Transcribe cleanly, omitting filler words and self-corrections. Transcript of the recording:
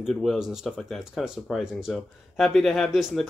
Goodwills and stuff like that. It's kind of surprising. So happy to have this in the